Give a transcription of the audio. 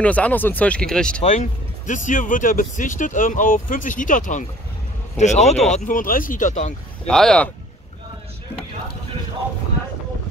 Du hast auch noch so ein Zeug gekriegt. Vor allem, das hier wird ja bezichtet auf 50 Liter Tank. Das Auto hat einen 35 Liter Tank. Ah ja.